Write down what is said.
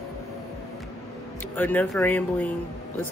Enough rambling. Let's